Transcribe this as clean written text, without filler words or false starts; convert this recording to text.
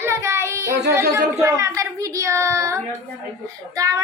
Hello guys, welcome to another video. তো।